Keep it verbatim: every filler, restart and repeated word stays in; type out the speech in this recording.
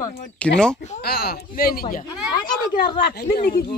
Kino. Ah, menija.